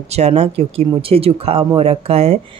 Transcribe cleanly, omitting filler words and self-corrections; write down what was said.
जाना क्योंकि मुझे जुकाम हो रखा है।